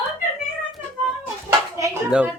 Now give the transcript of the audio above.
જાઓ.